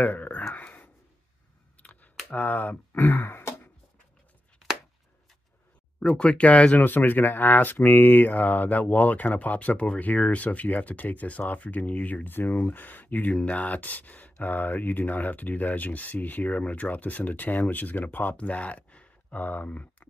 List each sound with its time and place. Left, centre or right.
0.0 s a sound: left
0.6 s whispering: left
2.3 s speech: left
5.9 s speech: left
6.8 s speech: left
18.3 s a sound: left
19.4 s speech: left